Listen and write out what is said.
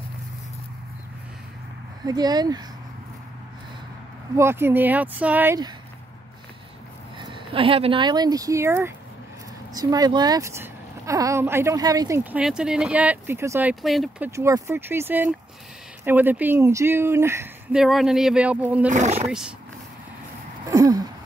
Again, walking the outside. I have an island here to my left. I don't have anything planted in it yet because I plan to put dwarf fruit trees in, and with it being June, there aren't any available in the nurseries.